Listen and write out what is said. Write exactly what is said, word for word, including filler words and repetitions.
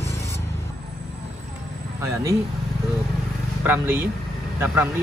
ហើយអានេះប្រាំលីតែប្រាំលី។